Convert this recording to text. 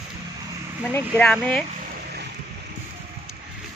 মানে গ্রামে।